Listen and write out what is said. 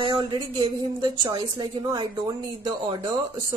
I already gave him the choice, like, you know, I don't need the order. So